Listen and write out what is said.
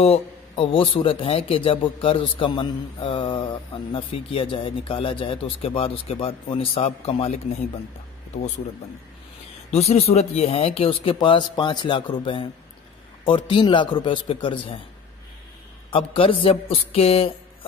तो वो सूरत है कि जब कर्ज़ उसका मन नफ़ी किया जाए, निकाला जाए, तो उसके बाद वो निसाब का मालिक नहीं बनता, तो वो सूरत बनी। दूसरी सूरत ये है कि उसके पास 5 लाख रुपए हैं और 3 लाख रुपए उस पर कर्ज़ है। अब कर्ज़ जब उसके